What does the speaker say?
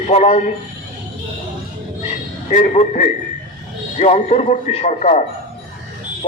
পলায়ন এর মধ্যে যে অন্তর্বর্তী সরকার।